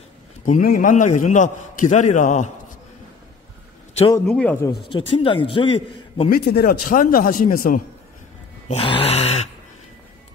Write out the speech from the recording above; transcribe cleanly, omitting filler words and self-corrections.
분명히 만나게 해준다. 기다리라. 저 누구야? 저 팀장이 저기 뭐 밑에 내려가 차 한잔 하시면서 와.